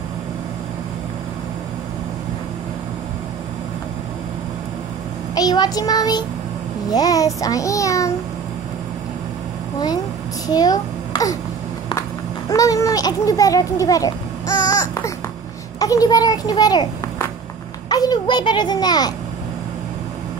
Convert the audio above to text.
Are you watching, Mommy? Yes, I am. 1, 2. Mommy, Mommy, I can do better, I can do better. I can do better, I can do better. I can do way better than that.